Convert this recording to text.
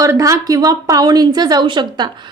अर्धा किंवा 0.75 इंच जाऊ शकता.